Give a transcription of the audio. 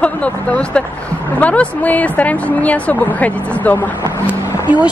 равно, потому что в мороз мы стараемся не особо выходить из дома. И